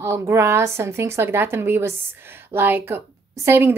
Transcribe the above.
grass and things like that, and we was like saving.